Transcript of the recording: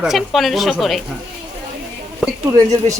1500 করে। হ্যাঁ, একটু রেঞ্জের বেশি।